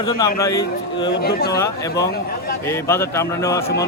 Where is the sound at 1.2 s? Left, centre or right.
Left.